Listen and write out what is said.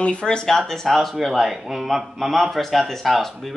When we first got this house, we were like, when my mom first got this house, we